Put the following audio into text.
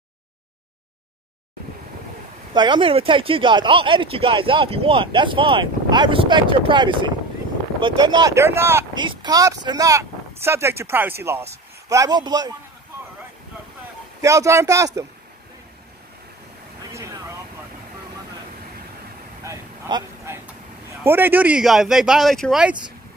Like, I'm here to protect you guys. I'll edit you guys out if you want. That's fine. I respect your privacy. But they're not, these cops, they're not subject to privacy laws. But I will blow. Yeah, I was driving past them. What do they do to you guys? They violate your rights?